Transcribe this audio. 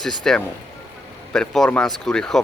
Systemu. Performance, który chowa.